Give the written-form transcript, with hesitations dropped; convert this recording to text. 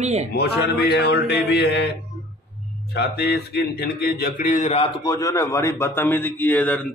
नहीं है, मोशन भी है, उल्टी भी है, छाती इसकी इनकी जकड़ी रात को जो ना बड़ी बदतमीजी की है इधर।